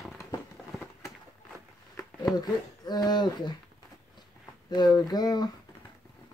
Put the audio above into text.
Okay. There we go.